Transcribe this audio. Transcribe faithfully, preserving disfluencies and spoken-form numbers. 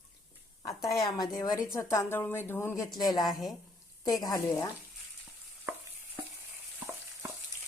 आता यामध्ये वरीचं तांदूळ मी धुवून घेतलेलं आहे, ते घालूया.